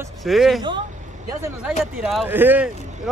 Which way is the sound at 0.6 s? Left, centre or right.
Centre.